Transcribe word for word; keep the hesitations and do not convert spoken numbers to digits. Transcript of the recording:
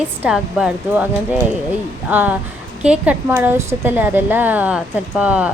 Waste ಆಗಬಾರ್ದು. ಹಾಗಂದರೆ cake cut ಮಾಡೋಷ್ಟೊತ್ತಲ್ಲಿ ಅದೆಲ್ಲ ಸ್ವಲ್ಪ.